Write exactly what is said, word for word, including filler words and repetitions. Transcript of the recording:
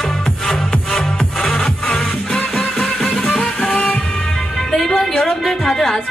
네, 이번 여러분들 다들 아시.